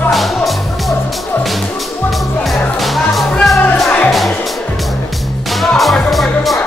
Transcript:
Давай, давай, давай.